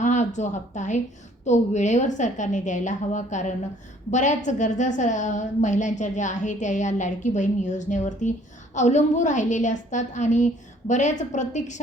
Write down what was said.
हा जो हप्ता आहे तो वेळेवर सरकारने द्यायला हवा, कारण बऱ्याच गरजा महिलांच्या ज्या आहेत त्या या लाडकी बहीण योजनेवरती अवलंबून राहिलेल्या असतात आणि बऱ्याच प्रतीक्षा.